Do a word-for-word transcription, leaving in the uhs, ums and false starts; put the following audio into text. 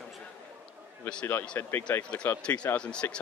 Obviously, like you said, big day for the club, two thousand six